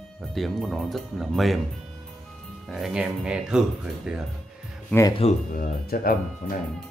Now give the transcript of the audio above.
Và tiếng của nó rất là mềm. Đấy, anh em nghe thử chất âm con này.